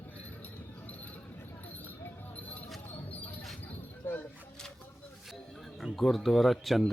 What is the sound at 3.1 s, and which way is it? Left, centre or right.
Music, left.